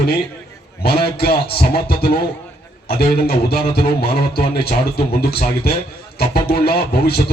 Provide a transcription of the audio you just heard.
మన యొక్క సమర్థతను, అదేవిధంగా ఉదారతను, మానవత్వాన్ని చాటుతూ ముందుకు సాగితే తప్పకుండా భవిష్యత్తు.